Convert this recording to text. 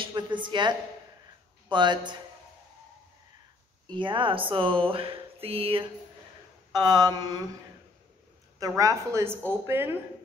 With this yet, but yeah, so the raffle is open.